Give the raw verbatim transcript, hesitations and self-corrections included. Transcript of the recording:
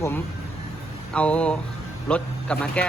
ผม เอา รถกลับมาแก้